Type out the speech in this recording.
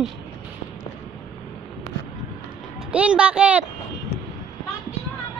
Tin, bakit?